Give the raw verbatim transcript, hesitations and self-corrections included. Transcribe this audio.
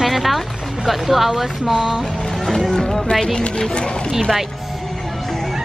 Chinatown. We got two hours more riding these e-bikes.